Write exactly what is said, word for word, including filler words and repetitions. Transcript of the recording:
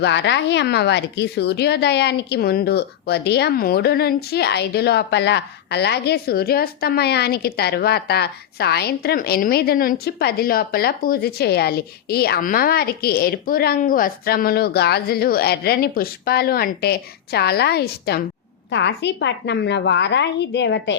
వారాహి అమ్మవారికి సూర్యోదయానికి ముందు ఉదయం మూడు నుంచి ఐదు లోపల, అలాగే సూర్యాస్తమయానికి తర్వాత సాయంత్రం ఎనిమిది నుంచి పది లోపల పూజ చేయాలి. ఈ అమ్మవారికి ఎరుపు రంగు వస్త్రములు, గాజులు, ఎర్రని పుష్పాలు అంటే చాలా ఇష్టం. కాశీపట్నంలో వారాహి దేవత.